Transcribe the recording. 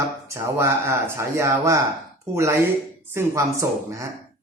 ฉายาว่าผู้ไร้ซึ่งความโศกนะฮะ